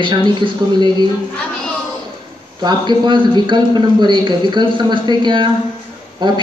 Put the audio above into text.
परेशानी किसको मिलेगी? तो आपके पास विकल्प नंबर 1 है। विकल्प समझते क्या?